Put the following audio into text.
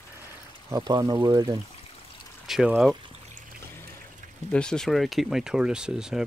Up on the wood and chill out. This is where I keep my tortoises. I have